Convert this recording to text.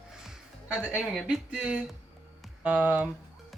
Hadi Emine, bitti.